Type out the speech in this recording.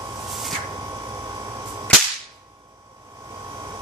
(no speech)